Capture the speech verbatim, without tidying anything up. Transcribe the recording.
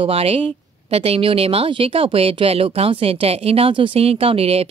ပါတယ်။ ပုသိမ်မြို့နယ်မှာ ရွေးကောက်ပွဲအတွက်လို့ ခေါင်းစဉ်တပ် အိမ်ထောင်စုစာရင်းကောက်နေတဲ့